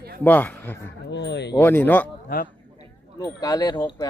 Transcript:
บ่ โอ้ย โอ้นี่เนาะ ครับ ลูกกาเลส68